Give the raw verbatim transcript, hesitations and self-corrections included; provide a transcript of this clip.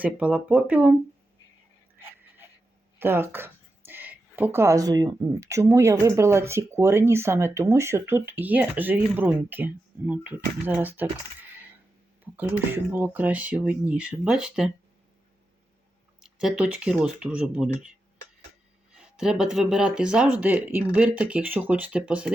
Сипала попілом. Так, показую, чому я вибрала ці корені, саме тому, що тут є живі бруньки. Ну, тут зараз так покажу, щоб було краще видніше. Бачите? Це точки росту вже будуть. Треба вибирати завжди імбир такий, якщо хочете посадити.